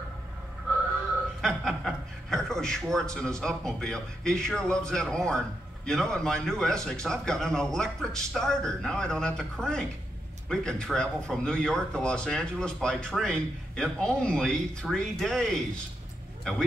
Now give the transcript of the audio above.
There goes Schwartz in his Hupmobile. He sure loves that horn. You know, in my new Essex, I've got an electric starter. Now I don't have to crank. We can travel from New York to Los Angeles by train in only 3 days. And we